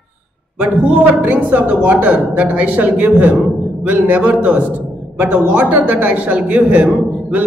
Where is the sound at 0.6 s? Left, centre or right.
Right.